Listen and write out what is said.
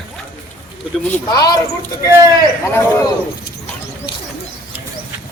Car గుర్తుకే.